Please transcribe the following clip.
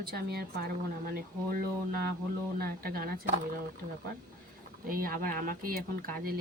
আমি আর পারবো না, মানে হলো না হলো না, একটা গান আছে না, ওইরকম একটা ব্যাপার। তো এই আবার আমাকেই এখন কাজে।